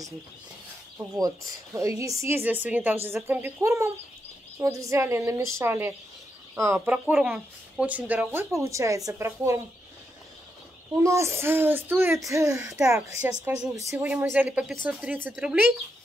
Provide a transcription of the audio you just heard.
Вот. И съездила сегодня также за комбикормом. Вот взяли, намешали. Прокорм очень дорогой получается. Прокорм у нас стоит, так, сейчас скажу, сегодня мы взяли по 530 рублей.